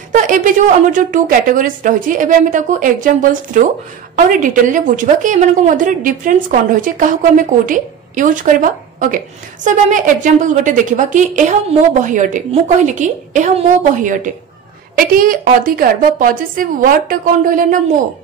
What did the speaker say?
ତ ଏବେ ଯୋଉ ଆମର ଯୋଉ ଟୁ କ୍ୟାଟେଗୋରିଜ ରହିଛି, ଏବେ ଆମେ ତାକୁ ଏକ୍ଜାମ୍ପଲ୍ସ ଥ୍ରୁ ଆହୁରି ଡିଟେଲରେ ବୁଝିବା କି ଏମାନଙ୍କ ମଧ୍ୟରେ ଡିଫରେନ୍ସ କଣ ରହିଛି, କାହାକୁ ଆମେ କୋଉଠି ୟୁଜ୍ କରିବା। ଓକେ, ସୋ ଏବେ ଆମେ ଏକ୍ଜାମ୍ପଲ ଗୋଟେ ଦେଖିବା କି ଏହା ମୋ ବହି ଅଟେ। ମୁଁ କହିଲି କି ଏହା ମୋ ବହି ଅଟେ। ଏଠି ଅଧିକାର ବା ପଜେସିଭ ୱାର୍ଡଟା କଣ ରହିଲା ନା ମୋ।